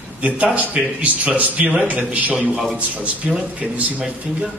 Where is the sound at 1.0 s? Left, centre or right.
Right.